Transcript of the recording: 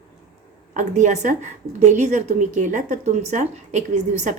अगदी असं डेली जर तुम्ही केलं तर तुमचा 21 दिवसा.